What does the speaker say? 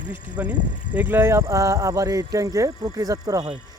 বৃষ্টির পানি, এগুলাই আবার এই ট্যাঙ্কে প্রক্রিয়াজাত করা হয়।